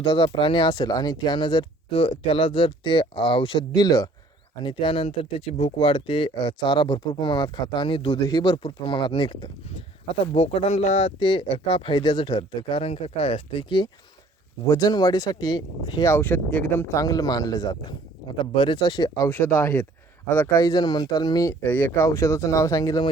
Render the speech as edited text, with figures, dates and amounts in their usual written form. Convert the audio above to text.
दुधाचा प्राणी असेल आणि त्यानं जर त्याला जर ते औषध दिलं आणि त्यानंतर त्याची भूक वाढते, चारा भरपूर प्रमाणात खाता आणि दूधही भरपूर प्रमाणात निघतं. आता बोकडांना ते का फायद्याचं ठरतं? कारण का काय असते की वजन वाढीसाठी हे औषध एकदम चांगलं मानलं जातं. आता बरेच असे औषधं आहेत. आता काही जण म्हणताल मी एका औषधाचं नाव सांगितलं.